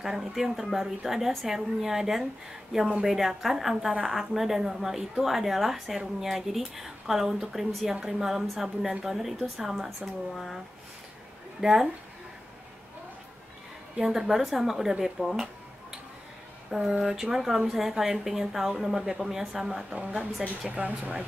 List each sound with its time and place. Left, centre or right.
0.0 s a woman's voice: centre
11.6 s speech: centre
13.9 s a woman's voice: centre
19.9 s speech: right